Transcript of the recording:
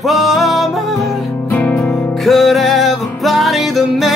Woman could have a body that